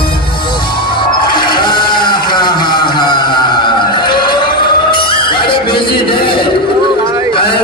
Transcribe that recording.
What a busy day. I